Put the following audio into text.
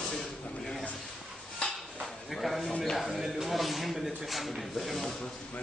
جميعا. ذكر أنه من الأمور المهمة التي قام بها التجمع.